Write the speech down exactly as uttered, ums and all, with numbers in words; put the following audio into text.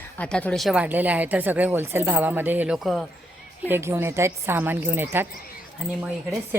आता थोडेसे वाढलेले आहेत. तर सगळे होलसेल भावामध्ये हे लोक हे घेऊन येत आहेत, सामान घेऊन येतात आणि मग इकडे.